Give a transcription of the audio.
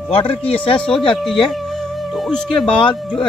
water की access हो जाती है तो उसके बाद जो